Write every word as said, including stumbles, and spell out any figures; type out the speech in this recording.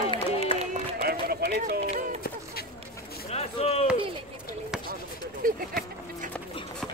Hermano Juanito.